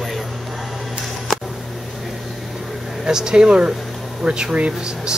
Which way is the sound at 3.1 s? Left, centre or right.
Right.